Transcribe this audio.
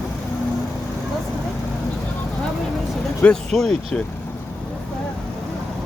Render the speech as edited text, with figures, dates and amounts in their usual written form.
Ve su içi.